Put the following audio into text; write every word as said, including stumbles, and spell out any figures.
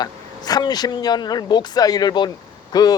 삼십 년을 목사 일을 본 그.